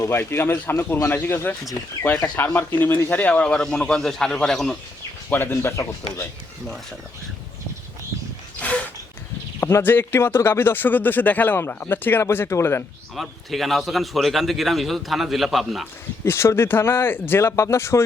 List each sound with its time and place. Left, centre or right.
0.1 s speech: left
2.6 s a man's voice: left; by 4.8 s centre
5.3 s speech: left
8.6 s a sound: centre
9.6 s speech: left
13.1 s a man's voice: centre
16.2 s speech: left